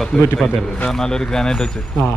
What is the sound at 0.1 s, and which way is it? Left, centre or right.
A man's voice, centre.